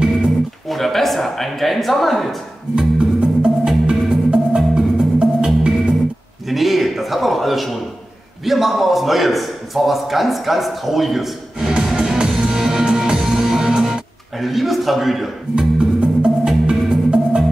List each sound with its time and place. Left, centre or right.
0.7 s speech: centre
3.0 s music: centre
6.5 s a sound: centre
8.5 s a man's voice: centre
11.6 s music: centre
14.4 s a man's voice: centre
15.5 s music: centre